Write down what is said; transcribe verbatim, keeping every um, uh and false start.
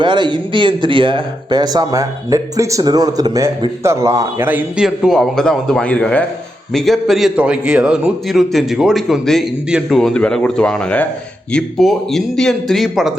வேலை இந்தியன் த்ரீயை பேசாமல் நெட்ஃப்ளிக்ஸ் நிறுவனத்திலுமே விட்டரலாம். ஏன்னா இந்தியன் டூ அவங்க தான் வந்து வாங்கியிருக்காங்க மிகப்பெரிய தொகைக்கு, அதாவது நூற்றி இருபத்தி அஞ்சு கோடிக்கு வந்து இந்தியன் டூ வந்து விலை கொடுத்து வாங்கினாங்க. இப்போது இந்தியன் த்ரீ படத்தை.